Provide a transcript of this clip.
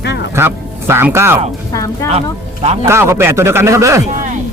ครับ39 39เนาะ 9กับ8ตัวเดียวกันนะครับเด้อ